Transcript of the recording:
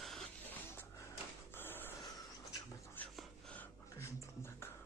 Ne yapacağım ben, ne yapacağım? Arkadaşlar durun bir dakika.